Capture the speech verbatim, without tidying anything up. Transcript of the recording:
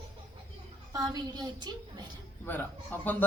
അപ്പൊ ആ വീഡിയോ ആയിട്ട് വരാം. വരാം. അപ്പൊ എന്താ?